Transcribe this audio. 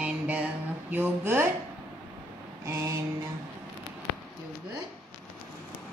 And yogurt and yogurt.